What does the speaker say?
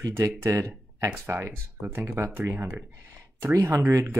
predicted x values. So think about 300. 300